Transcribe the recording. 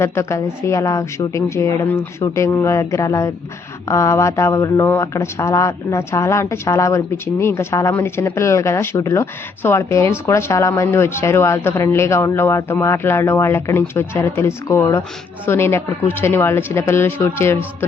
అందరితో కలిసి అలా షూటింగ్ చేయడం, షూటింగ్ దగ్గర అలా వాతావరణం అక్కడ చాలా చాలా అంటే చాలా అనిపించింది. ఇంకా చాలామంది చిన్నపిల్లలు కదా షూట్లో, సో వాళ్ళ పేరెంట్స్ కూడా చాలామంది వచ్చారు. వాళ్ళతో ఫ్రెండ్లీగా ఉండడం, వాళ్ళతో మాట్లాడడం, వాళ్ళు ఎక్కడి నుంచి వచ్చారో తెలుసుకోవడం. సో నేను అక్కడ కూర్చొని వాళ్ళ చిన్నపిల్లలు షూట్ చేస్తూ.